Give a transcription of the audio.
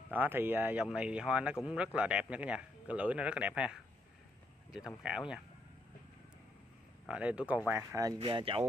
Đó thì dòng này thì hoa nó cũng rất là đẹp nha cả nhà, cái lưỡi nó rất là đẹp ha, chị tham khảo nha. Đây tú cầu vàng, chậu.